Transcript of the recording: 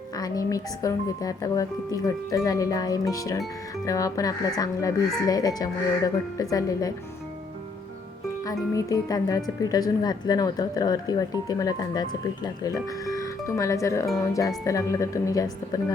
आणि मिक्स करून घेते. आता बघा किती घट्ट झालेलं आहे मिश्रण. रवा पण आपला चांगला भिजला आहे, त्याच्यामुळे एवढं घट्ट झालेलं आहे. आणि मी ते तांदळाचं पीठ अजून घातलं नव्हतं, तर अर्धी वाटी ते मला तांदळाचं पीठ लागलेलं. तुम्हाला जर जास्त लागलं तर तुम्ही जास्त पण.